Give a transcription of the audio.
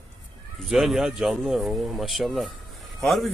Güzel ya, canlı. Oo, maşallah. Harbi.